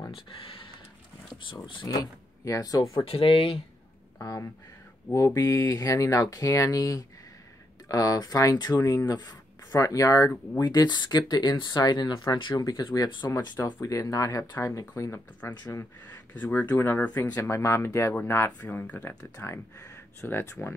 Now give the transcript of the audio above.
Ones. So see, yeah. So for today, we'll be handing out candy, fine-tuning the front yard. We did skip the inside in the front room because we have so much stuff. We did not have time to clean up the front room because we were doing other things, and my mom and dad were not feeling good at the time. So that's one.